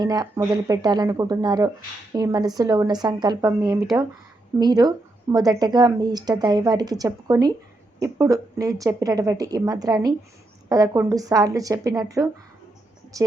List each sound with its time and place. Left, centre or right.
0.0 s speech: centre